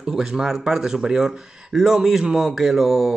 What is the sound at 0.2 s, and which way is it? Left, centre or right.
Speech, centre.